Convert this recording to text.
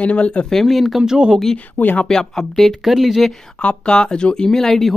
Annual family income जो होगी वो यहाँ पे आप अपडेट कर लीजिए। आपका जो ईमेल आईडी।